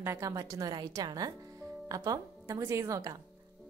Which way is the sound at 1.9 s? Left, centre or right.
Right.